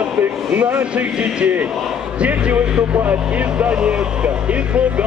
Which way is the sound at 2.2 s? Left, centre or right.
Right.